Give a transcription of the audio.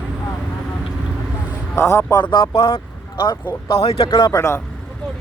آہ پردہ آپاں آہ تاں ہی چکنا پینا۔